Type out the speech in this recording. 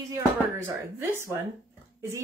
Easy our burgers are. This one is